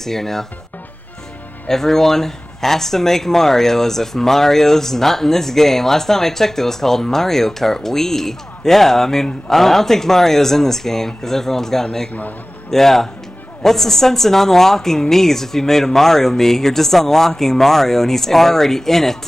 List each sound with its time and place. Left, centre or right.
0.0 s speech: centre
1.7 s speech: centre